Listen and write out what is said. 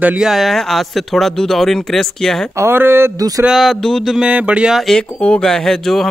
दलिया आया है, आज से थोड़ा दूध और इंक्रीज किया है। और दूसरा दूध में बढ़िया एक वो गाय है जो।